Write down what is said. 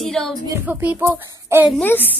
See those beautiful people? And this